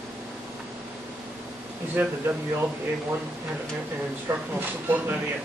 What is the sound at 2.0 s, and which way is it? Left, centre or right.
Speech, right.